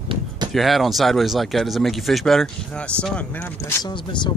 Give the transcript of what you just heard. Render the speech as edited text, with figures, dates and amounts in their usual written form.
If your hat on sideways like that, does it make you fish better? Sun, man, that sun's been so